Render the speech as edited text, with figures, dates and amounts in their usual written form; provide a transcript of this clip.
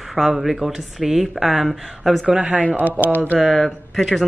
Probably go to sleep. I was gonna hang up all the pictures on